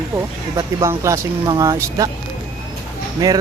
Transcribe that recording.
Po, iba't ibang klaseng mga isda. Meron.